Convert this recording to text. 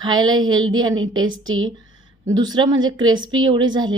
खायला हेल्दी आणि टेस्टी. दुसरं म्हणजे क्रिस्पी एवढी झाली.